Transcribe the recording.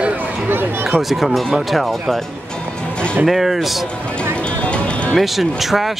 Cozy Cone Motel, but, and there's Mission Trash.